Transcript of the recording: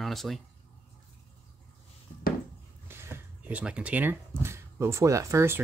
Honestly. Here's my container. But before that, first we're